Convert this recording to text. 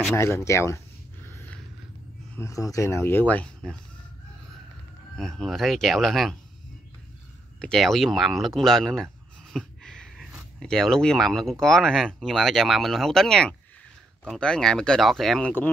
Nay lên chèo nè, có cây nào dễ quay nè. Người thấy cái chèo lên ha, cái chèo với mầm nó cũng lên nữa nè. Cái chèo lú với mầm nó cũng có nè ha, nhưng mà cái chèo mầm mình không tính nha. Còn tới ngày mà cơ đọt thì em cũng.